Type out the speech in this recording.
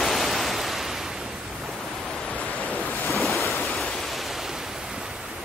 (no speech)